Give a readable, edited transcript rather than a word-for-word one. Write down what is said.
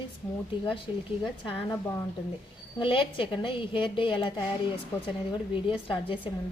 స్మూత్గా సిల్కీగా చాలా బాగుంటుంది. ఇంకా లేట్ చేయకుండా ఈ హెయిర్ డే ఎలా తయారు చేసుకోవచ్చు అనేది కూడా వీడియో స్టార్ట్ చేసే ముందు.